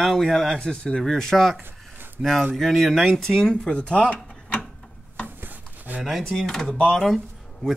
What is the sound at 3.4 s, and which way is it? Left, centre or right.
Speech, centre.